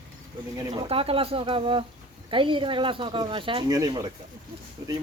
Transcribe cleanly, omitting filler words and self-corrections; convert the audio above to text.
ഇങ്ങനെ നമുക്ക് ആ ക്ലാസ് നോക്കാമോ? കയ്യിലിരിക്കുന്ന ക്ലാസ് നോക്കാമോ മാഷേ? ഇങ്ങനെയും മടക്കാം. എന്നിട്ട് ഈ